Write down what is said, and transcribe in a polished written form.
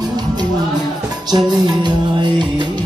चले आए।